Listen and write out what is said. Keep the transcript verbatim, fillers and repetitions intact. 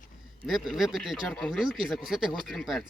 Вип- Випити чарку горілки і закусити гострим перцем.